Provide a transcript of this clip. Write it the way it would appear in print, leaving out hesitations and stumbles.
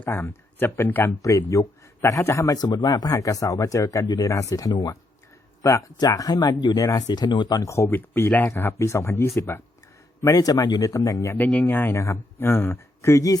ตาม จะเป็นการเปลี่ยนยุค แต่ถ้าจะให้มาสมมติว่าพฤหัสกับเสาร์มาเจอกันอยู่ในราศีธนูอะ แต่จะให้มาอยู่ในราศีธนูตอนโควิดปีแรกอะครับ ปี 2020อะ ไม่ได้จะมาอยู่ในตำแหน่งเนี้ยได้ง่าย ๆนะครับคือ